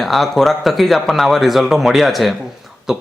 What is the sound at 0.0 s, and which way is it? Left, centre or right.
A man's voice, centre.